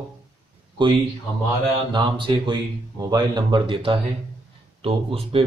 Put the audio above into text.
कोई हमारा नाम से कोई मोबाइल नंबर देता है तो उस पर।